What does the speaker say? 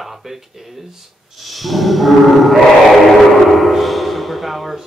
Topic is superpowers. Superpowers.